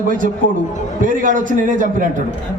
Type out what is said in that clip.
పోయి చెప్పుకోడు, పేరిగాడు వచ్చి నేనే చంపిన అంటాడు.